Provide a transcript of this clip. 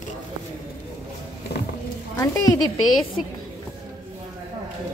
అంటే ఇది బేసిక్.